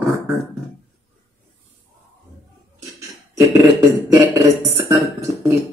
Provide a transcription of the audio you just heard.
That is something you